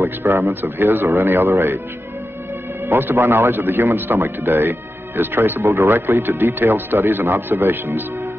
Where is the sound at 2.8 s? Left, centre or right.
Right.